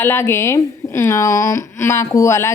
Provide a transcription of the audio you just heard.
అలాగే మాకు.